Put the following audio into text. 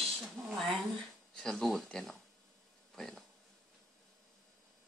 什么玩意儿？现在录的电脑，破电脑。